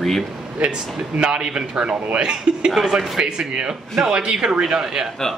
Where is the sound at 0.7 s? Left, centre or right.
Centre.